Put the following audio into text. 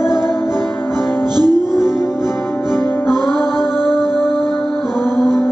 You are.